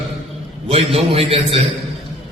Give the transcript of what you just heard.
वय 9 महिन्याचं आहे.